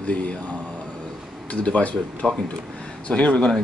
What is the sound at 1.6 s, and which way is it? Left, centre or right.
Speech, left.